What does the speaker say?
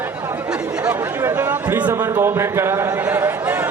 Please आपण cooperate करा.